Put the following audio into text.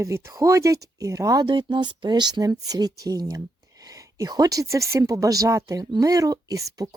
Відходять і радують нас пишним цвітінням. І хочеться всім побажати миру і спокою.